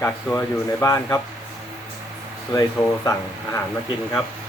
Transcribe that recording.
กักตัวอยู่ในบ้านครับ เลยโทรสั่งอาหารมากินครับ